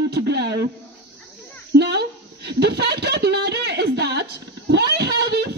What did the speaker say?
To grow. Now, the fact of matter is that why have we